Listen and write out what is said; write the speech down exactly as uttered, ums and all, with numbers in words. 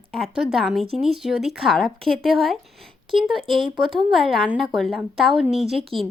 এত দামি জিনিস যদি খারাপ খেতে হয়। কিন্তু এই প্রথমবার রান্না করলাম, তাও নিজে কিনে।